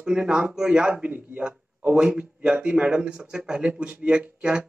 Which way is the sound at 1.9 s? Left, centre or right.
Centre.